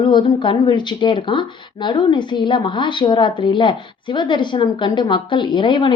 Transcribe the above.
முழுவதும் கண் விழிச்சிட்டே இருக்கான். நடு நிசையில் மகா சிவராத்திரியில் சிவ தரிசனம் கண்டு மக்கள் இறைவனை.